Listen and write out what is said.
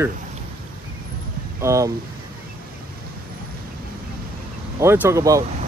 I want to talk about